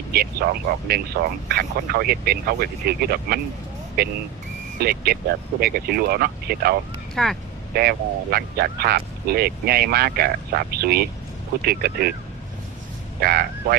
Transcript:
72 ออก 12 คันคนเขาเฮ็ดเป็นเขาก็สิถืกอยู่ดอก มันเป็นเลขเจ็ดแบบผู้ใดก็สิรู้เอาเนาะ เฮ็ดเอา ค่ะ แต่ว่าหลังจากพลาดเลขใหญ่มากะสาบสุย ผู้ถืกก็ถืก กะปล่อ